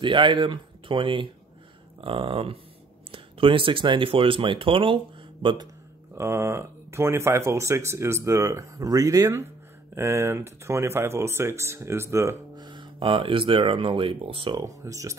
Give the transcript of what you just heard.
The item, 26.94 is my total, but 25.06 is the reading, and 25.06 is there on the label. So it's just